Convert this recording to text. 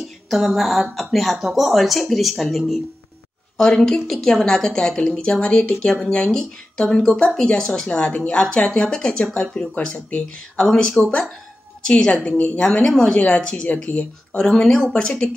तो हम अपने हाथों को ऑयल से ग्रीस कर लेंगे और इनकी टिक्कियाँ बनाकर तैयार कर लेंगे। जब हमारी ये टिक्कियाँ बन जाएंगी तो हम इनके ऊपर पिज़्ज़ा सॉस लगा देंगे। आप चाहे तो यहाँ पे केचप का भी प्रयोग कर सकते हैं। अब हम इसके ऊपर चीज़ रख देंगे। यहाँ मैंने मोज़रेला चीज़ रखी है और हम इन्हें ऊपर से टिक्की।